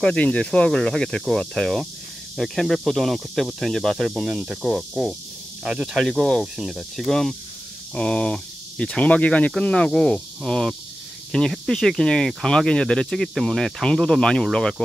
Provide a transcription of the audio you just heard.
까지 이제 수확을 하게 될 것 같아요. 캠벨 포도는 그때부터 이제 맛을 보면 될 것 같고 아주 잘 익어가고 있습니다. 지금 이 장마 기간이 끝나고 굉장히 햇빛이 굉장히 강하게 이제 내려찌기 때문에 당도도 많이 올라갈 것.